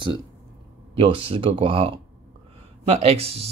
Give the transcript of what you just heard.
有10个括号，那 x。